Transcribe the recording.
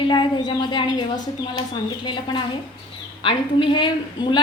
आहे त्याच्यामध्ये आणि व्यवस्थित तुम्हाला सांगितलेलं पण आहे. आणि तुम्ही हे मुला.